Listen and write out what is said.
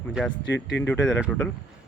म्हणजे आज तीन ड्युट्या झाल्या टोटल.